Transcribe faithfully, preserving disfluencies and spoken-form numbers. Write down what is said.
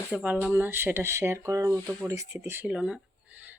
করতে পারলাম না, সেটা শেয়ার করার মতো পরিস্থিতি ছিল না।